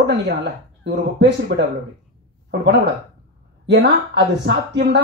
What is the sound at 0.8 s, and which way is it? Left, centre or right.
Speech, right.